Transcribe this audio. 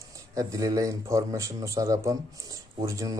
या दिलेल्या इन्फॉर्मेशननुसार आपण ओरिजिन.